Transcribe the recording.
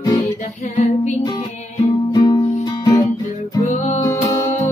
With a helping hand. When the road